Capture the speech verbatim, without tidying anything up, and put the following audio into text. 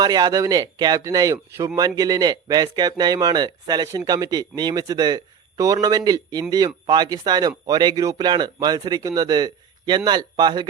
യാദവിനെ ക്യാപ്റ്റനായും Shubman ഗില്ലിനെ vice ക്യാപ്റ്റനായുമാണ് selection committee നിയമിച്ചത്. ടൂർണമെന്റിൽ ഇന്ത്യയും പാകിസ്ഥാനും ഒരേ ഗ്രൂപ്പിലാണ് മത്സരിക്കുന്നത്. എന്നാൽ പഹൽഗാം.